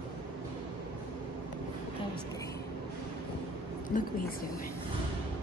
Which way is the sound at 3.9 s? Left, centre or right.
Centre.